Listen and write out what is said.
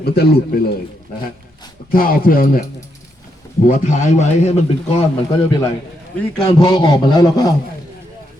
มันจะหลุดไปเลยนะฮะ ถ้าเอาเฟืองเนี่ย หัวท้ายไว้ให้มันเป็นก้อนมันก็จะเป็นอะไร วิธีการพอออกมาแล้วเราก็